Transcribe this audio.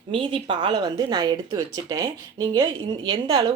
மீதி பாலை வந்து நான் எடுத்து வச்சுட்டேன். நீங்கள் எந்த அளவு